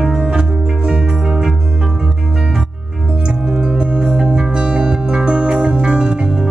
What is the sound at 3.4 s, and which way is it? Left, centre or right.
Music, right.